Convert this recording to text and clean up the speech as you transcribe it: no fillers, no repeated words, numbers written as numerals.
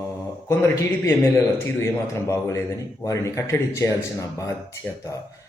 కొందరు టీడీపీ ఎమ్మెల్యేల తీరు ఏమాత్రం బాగోలేదని, వారిని కట్టడి చేయాల్సిన బాధ్యత.